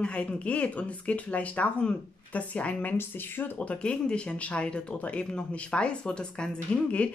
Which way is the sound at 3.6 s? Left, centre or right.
Centre.